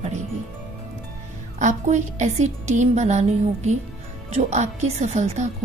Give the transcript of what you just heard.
पड़ेगी। आपको एक ऐसी टीम बनानी होगी जो आपकी सफलता को।